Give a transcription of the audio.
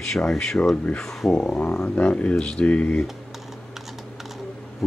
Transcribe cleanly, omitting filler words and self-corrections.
Which I showed before. That is the